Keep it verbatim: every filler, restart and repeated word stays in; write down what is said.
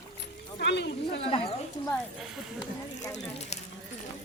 சாமி கும்பிட்டு.